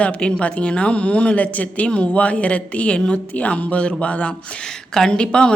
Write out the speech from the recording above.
அப்படின்னு பார்த்தீங்கன்னா 3,03,850 ரூபா தான். கண்டிப்பாக.